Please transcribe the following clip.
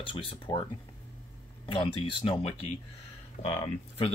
We support on the Snom Wiki. For